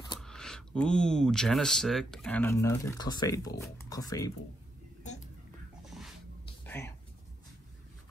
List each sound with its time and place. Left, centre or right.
0.2 s speech: centre
5.0 s whispering: left
6.4 s music: centre